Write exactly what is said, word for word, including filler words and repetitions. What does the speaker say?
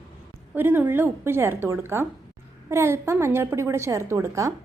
ഒരു നുള്ള് ഉപ്പ് ചേർത്ത് കൊടുക്കാം. ഒരല്പം മഞ്ഞൾപ്പൊടി കൂടെ ചേർത്ത് കൊടുക്കാം.